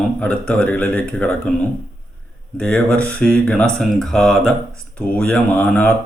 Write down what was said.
അടുത്ത വരികളിലേക്ക് കടക്കുന്നു. ദേവർഷി ഗണസംഘാത സ്തൂയമാനാ.